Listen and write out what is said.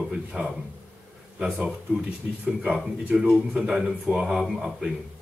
Vorbild haben. Lass auch du dich nicht von Gartenideologen von deinem Vorhaben abbringen.